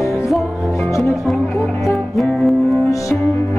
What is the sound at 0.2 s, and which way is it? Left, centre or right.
Music, centre.